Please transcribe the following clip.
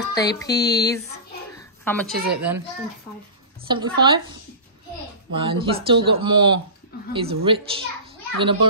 Birthday peas. How much is it then? 75. 75? Wow, and he's still got more. He's rich. You're gonna borrow.